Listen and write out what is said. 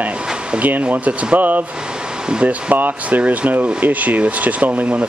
Again, once it's above this box, there is no issue. It's just only when the